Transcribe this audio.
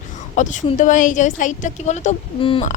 অত শুনতে পাই। এই জায়গায় সাইডটা কী বলো তো?